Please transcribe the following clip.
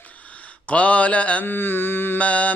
قال أما.